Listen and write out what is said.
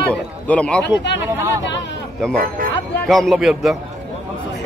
دول معاكم؟ تمام. كام الأبيض ده؟